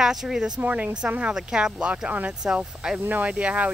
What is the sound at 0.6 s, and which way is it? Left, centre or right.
Speech, right.